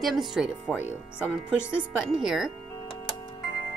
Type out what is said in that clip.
Demonstrate it for you. So I'm going to push this button here.